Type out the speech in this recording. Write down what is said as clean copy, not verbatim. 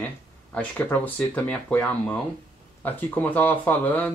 Acho que é para você também apoiar a mão. Aqui, como eu tava falando,